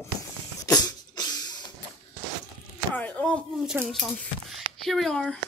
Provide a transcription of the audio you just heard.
Alright, well, let me turn this on. Here we are.